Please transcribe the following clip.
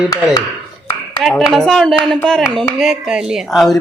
വെട്ടണ sound തന്നെ പറയണൊന്നും കേക്കാല്ലേ. അവർ.